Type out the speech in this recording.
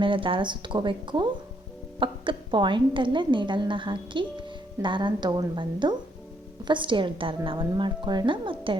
ಮೇಲೆ ದಾರ ಸುತ್ಕೋಬೇಕು. ಪಕ್ಕದ ಪಾಯಿಂಟಲ್ಲೇ ನೀಡಲ್ನ ಹಾಕಿ ದಾರನ ತೊಗೊಂಡು ಬಂದು ಫಸ್ಟ್ ಎರಡು ದಾರನ ಒಂದು ಮಾಡ್ಕೊಳ್ಳೋಣ, ಮತ್ತು.